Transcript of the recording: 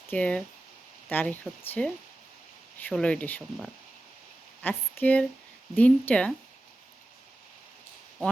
আজকে তারিখ হচ্ছে 16ই ডিসেম্বর। আজকের দিনটা।